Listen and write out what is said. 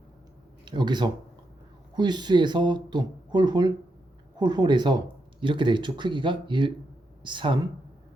여기서 홀수에서 또 홀홀 홀홀에서 이렇게 되겠죠. 크기가 1, 3,